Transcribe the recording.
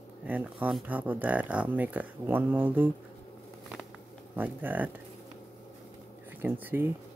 And on top of that, I'll make one more loop like that, if you can see.